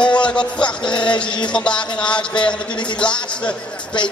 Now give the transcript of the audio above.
Behoorlijk wat prachtige races hier vandaag in Haaksbergen. Natuurlijk die laatste.